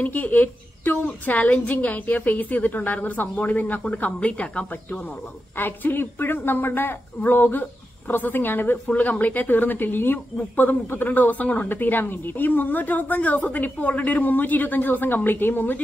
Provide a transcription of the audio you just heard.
എനിക്ക് ഏറ്റവും ചാലഞ്ചിങ് ആയിട്ട് ഞാൻ ഫേസ് ചെയ്തിട്ടുണ്ടായിരുന്ന ഒരു സംഭവമാണ് ഇത് എന്നെ കൊണ്ട് കംപ്ലീറ്റ് ആക്കാൻ പറ്റുമോ എന്നുള്ളത്. ആക്ച്വലി ഇപ്പോഴും നമ്മുടെ വ്ളോഗ് പ്രോസസ്സിംഗ് ആണിത്, ഫുള്ള് കംപ്ലീറ്റ് ആയി തീർന്നിട്ടില്ല. ഇനിയും 30-32 ദിവസം കൊണ്ടുണ്ട് തീരാൻ വേണ്ടി. ഈ 365 ദിവസത്തിന് ഇപ്പോൾ ഓൾറെഡി ഒരു 325 ദിവസം കംപ്ലീറ്റ് ആയി.